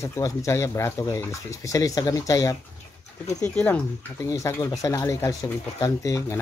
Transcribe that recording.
Sa tuwas Bisaya, barato kay especially sa gamit sayap. Tiki-tiki lang ating isagol basta naalay calcium, importante nga.